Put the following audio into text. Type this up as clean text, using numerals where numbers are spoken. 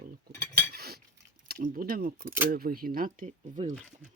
Будемо вигинати вилку.